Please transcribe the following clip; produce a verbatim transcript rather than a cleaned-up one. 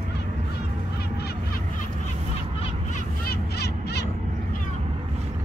(no speech)